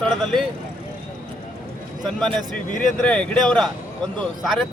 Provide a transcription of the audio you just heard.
ಸ್ಥಳದಲ್ಲಿ ಸನ್ಮಾನ್ಯ ಶ್ರೀ ವೀರೇಂದ್ರ ಹೆಗ್ಗಡೆ ಅವರ ಒಂದು.